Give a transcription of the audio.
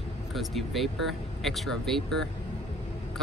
Because the vapor, extra vapor.